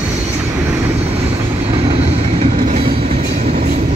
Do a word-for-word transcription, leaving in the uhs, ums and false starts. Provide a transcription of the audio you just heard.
(no speech)